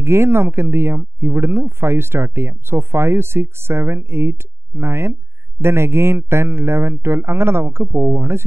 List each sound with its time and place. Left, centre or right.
0.0 s speech: right